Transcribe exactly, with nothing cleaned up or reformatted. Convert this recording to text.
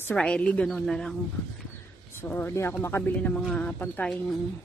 Israeli, ganun na lang. So, di ako makabili ng mga pagkain.